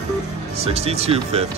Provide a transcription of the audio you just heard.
62.50.